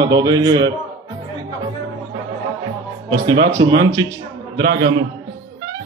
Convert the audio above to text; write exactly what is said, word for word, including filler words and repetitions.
Dodeljuje osnivaču Mančić Draganu.